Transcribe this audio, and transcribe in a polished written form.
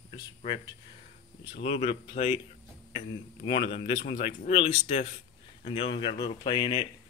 Just ripped. There's a little bit of play in one of them. This one's like really stiff, and the other one's got a little play in it.